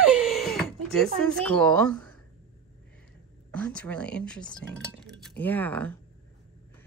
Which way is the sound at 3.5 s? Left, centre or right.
Centre.